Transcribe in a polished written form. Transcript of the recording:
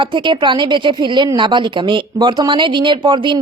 হাত থেকে প্রাণে বেঁচে ফিরলেন নাবালিকা মেয়ে। বর্তমানে দিনের পর দিন।